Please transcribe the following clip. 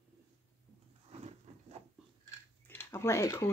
I've let it cool.